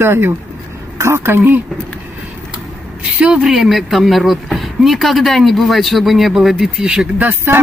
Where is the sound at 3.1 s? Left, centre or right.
Centre.